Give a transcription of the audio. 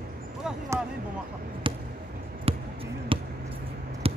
Wala sira rin, bumaksak yun. Okay yun.